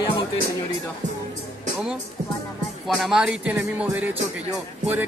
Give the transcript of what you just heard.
Llama usted, señorita? ¿Cómo? Juana Mari. Juana Mari tiene el mismo derecho que yo. Puede.